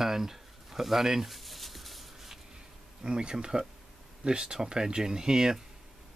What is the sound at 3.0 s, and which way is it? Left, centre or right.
Speech, right.